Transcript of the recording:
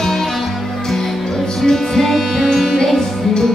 Would you take the message?